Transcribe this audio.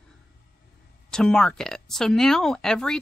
to mark it. So now every